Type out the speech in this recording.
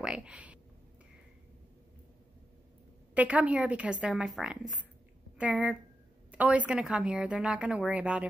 Way. They come here because they're my friends. They're always going to come here. They're not going to worry about